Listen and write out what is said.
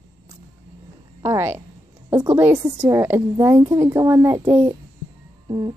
Alright, let's go by your sister and then can we go on that date?